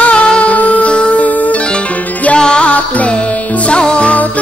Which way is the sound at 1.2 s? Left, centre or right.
Left.